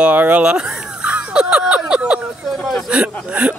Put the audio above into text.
Olha lá. Ai, bora, tem mais outra.